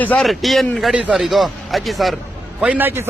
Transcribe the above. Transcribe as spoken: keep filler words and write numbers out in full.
Sir, T N ಗಾಡಿ sir ಇದು. ಹಾಕಿ sir, fine ಹಾಕಿ.